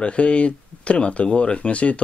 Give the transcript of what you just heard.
И тримата говорехме си.